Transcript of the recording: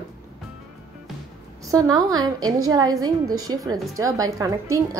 So now I am initializing the shift register by connecting